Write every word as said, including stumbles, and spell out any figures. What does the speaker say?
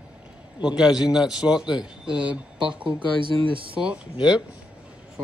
What goes in that slot there? The buckle goes in this slot. Yep.